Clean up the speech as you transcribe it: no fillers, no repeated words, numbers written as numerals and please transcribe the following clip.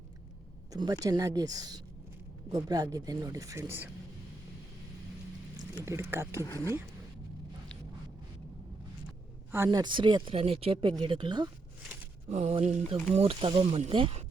ತುಂಬ ಚೆನ್ನಾಗಿ ಗೊಬ್ಬರ ಆಗಿದೆ ನೋಡಿ ಫ್ರೆಂಡ್ಸ್. ಈ ಗಿಡಕ್ಕೆ ಹಾಕಿದ್ದೀನಿ. ಆ ನರ್ಸರಿ ಹತ್ರನೇ ಚೇಪೆ ಗಿಡಗಳು ಒಂದು 3 ತಗೊಂಬಂದೆ.